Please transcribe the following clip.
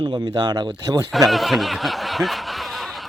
겁니다 라고 대본에 나올 거니까.